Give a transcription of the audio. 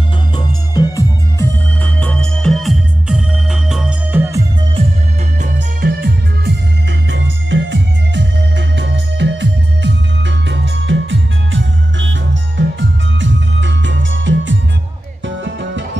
(no speech)